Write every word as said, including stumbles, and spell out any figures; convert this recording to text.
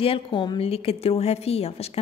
ديالكم اللي كديروها فيا فاش.